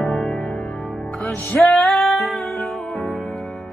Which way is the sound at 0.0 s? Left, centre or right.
Centre.